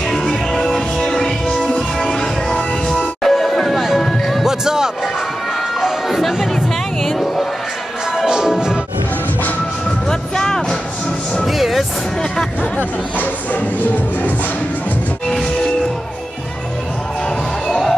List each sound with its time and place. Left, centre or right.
0.1 s music: centre
3.2 s music: centre
4.5 s music: centre
5.8 s a sound: centre
6.5 s music: centre
8.2 s music: centre
10.0 s music: centre
11.4 s music: centre
12.7 s music: left
15.2 s music: centre
17.6 s music: centre